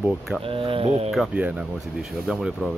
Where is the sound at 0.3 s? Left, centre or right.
Centre.